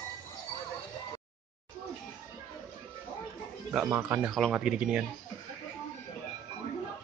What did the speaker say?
Gak makan dah kalau nggak gini-ginian.